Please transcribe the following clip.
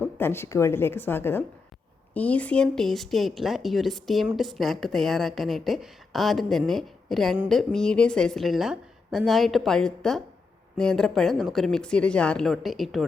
തൻഷിക്ക് വേൾഡിലേക്ക് സ്വാഗതം. Easy and tasty ആയിട്ടുള്ള ഈ ഒരു സ്റ്റീംഡ് സ്നാക്ക് തയ്യാറാക്കാനായിട്ട് ആദ്യം തന്നെ രണ്ട് മീഡിയം സൈസിലുള്ള നന്നായിട്ട് പഴുത്ത നേന്ത്രപ്പഴം നമുക്കൊരു മിക്സിയുടെ ജാറിലോട്ട് ഇട്ട് കൊടുക്കാം.